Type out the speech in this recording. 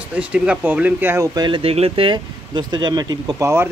इस टीवी का प्रॉब्लम क्या है वो पहले देख लेते हैं। दोस्तों जब मैं टीवी को पावर